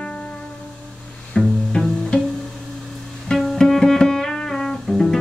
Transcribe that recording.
(no speech)